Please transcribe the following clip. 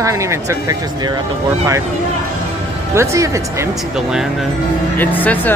I haven't even took pictures there at the Warp Hive. Let's see if it's empty, the land. It says.